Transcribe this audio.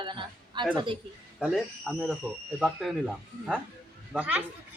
না। আচ্ছা দেখো। দেখি। তাহলে আমি দেখো এই বাঘটাকে নিলাম, হ্যাঁ, বাঘটাকে।